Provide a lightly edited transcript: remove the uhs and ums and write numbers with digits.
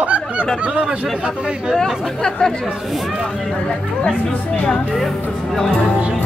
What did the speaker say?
Non, mais je.